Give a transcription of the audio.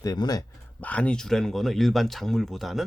때문에 많이 주라는 거는 일반 작물보다는.